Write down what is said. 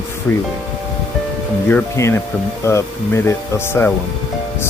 Freely from European and permitted asylum.